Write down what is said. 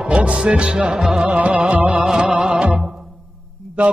Osjećam da.